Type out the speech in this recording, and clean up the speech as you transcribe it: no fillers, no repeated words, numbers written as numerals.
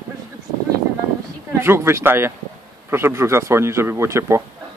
Brzuch wystaje. Proszę brzuch zasłonić, żeby było ciepło.